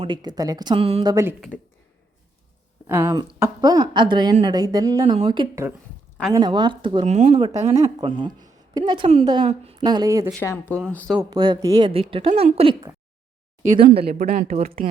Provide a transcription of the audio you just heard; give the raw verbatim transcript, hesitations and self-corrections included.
ಮುಡಿക്ക് ತಲೆಗೆ ಚಂದ ಬಲಿಕ್ಕಿಡು. ಅಪ್ಪ ಅದ್ರ ಎಣ್ಣೆಡ ಇದೆಲ್ಲ ನಂಗೆ ಕಿಟ್ರು. അങ്ങനെ വാർത്തുക്ക് ഒരു മൂന്ന് വട്ടം അങ്ങനെ ಹಾಕ್ಕೊನು. പിന്നെ ಚಂದ ഞങ്ങൾ ഏത് ഷാമ്പു സോപ്പ് അത് ഏത് ഇട്ടിട്ട് ನಂಗೆ ಕುಲಿಕ್ಕ. ഇതുണ്ടല്ലേ ബിടാണ്ട് വൃത്തി.